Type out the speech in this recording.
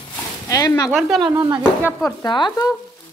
Emma, guarda la nonna che ti ha portato.